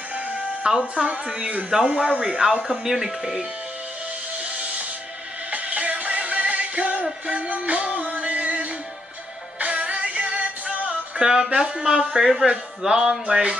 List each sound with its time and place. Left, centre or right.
0.9 s speech: right
5.5 s music: right
11.1 s speech: centre